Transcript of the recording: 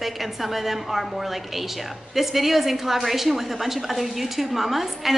And some of them are more like Asia. This video is in collaboration with a bunch of other YouTube mamas, and